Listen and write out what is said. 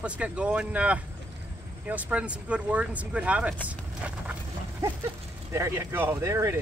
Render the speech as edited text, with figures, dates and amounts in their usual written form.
Let's get going, you know, spreading some good word and some good habits. There you go. There it